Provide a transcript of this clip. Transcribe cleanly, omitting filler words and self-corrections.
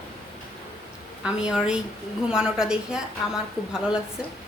আমি ওর এই ঘুমানোটা দেখে আমার খুব ভালো লাগছে।